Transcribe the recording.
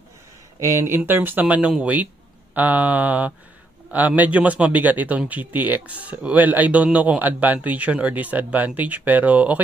And in terms naman ng weight, medyo mas mabigat itong GTX. Well, I don't know kung advantage yun or disadvantage, pero okay.